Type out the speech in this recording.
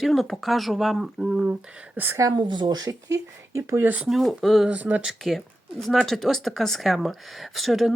Рівно покажу вам схему в зошиті і поясню значки. Значить, ось така схема. В ширину.